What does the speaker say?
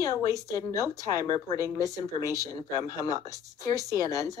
Wasted no time reporting misinformation from Hamas. Here's CNN's.